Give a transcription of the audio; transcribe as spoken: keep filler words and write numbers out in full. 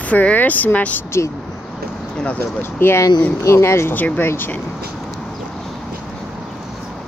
First masjid. In Azerbaijan. Yan, in Azerbaijan.